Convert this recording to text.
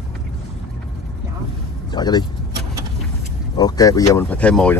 Nhỏ cho đi. Ok, bây giờ mình phải thêm mồi nữa.